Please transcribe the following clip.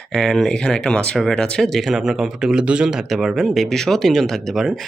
And এখানে একটা master bed আছে, যেখানে আপনার কমফোর্টেবলি দুজন থাকতে পারবেন, বেবি সহ তিনজন থাকতে পারেন।